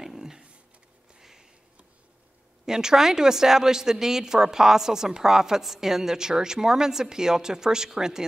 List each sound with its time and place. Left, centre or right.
0.0 s a sound: centre
1.2 s sniff: centre
2.6 s speech: centre